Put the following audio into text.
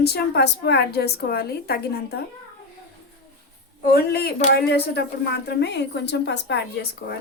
కొంచెం పసుపు యాడ్ చేసుకోవాలి తగినంత. ఓన్లీ బాయిల్ చేసేటప్పుడు మాత్రమే కొంచెం పసుపు యాడ్ చేసుకోవాలి.